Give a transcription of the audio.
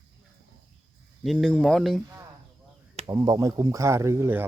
นิดนึงหมอนึง ผมบอกไม่คุ้มค่ารื้อเลยครับ